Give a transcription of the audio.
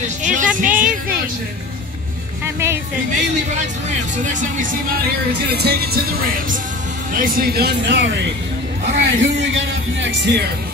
It's amazing. Amazing. He mainly rides the ramps, so next time we see him out here, he's going to take it to the ramps. Nicely done, Nari. All right, who do we got up next here?